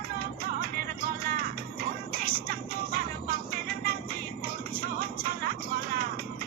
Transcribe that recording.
জনগণের গলা। ও দেশটা তোমার বাপের নাকি করছো ছলা কলা?